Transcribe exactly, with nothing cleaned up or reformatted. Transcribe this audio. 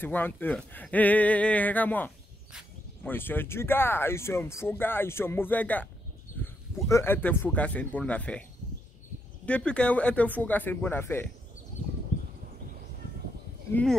Voir eux. Hé, regarde-moi. Moi, je suis un du gars, je suis un faux gars, je suis un mauvais gars. Pour eux, être un faux gars, c'est une bonne affaire. Depuis qu'être un faux gars, c'est une bonne affaire. Nous,